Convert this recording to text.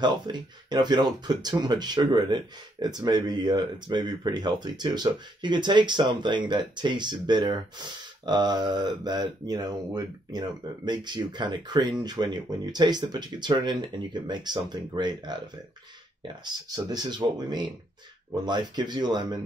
Healthy. You know, if you don't put too much sugar in it, it's maybe pretty healthy too. So you could take something that tastes bitter, that, you know, would, you know, makes you kind of cringe when you taste it, but you could turn it in and you could make something great out of it. Yes. So this is what we mean. When life gives you lemons,